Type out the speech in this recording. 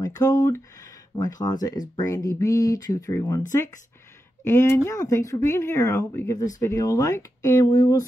My code. My closet is BrandyB2316. And yeah, thanks for being here. I hope you give this video a like, and we will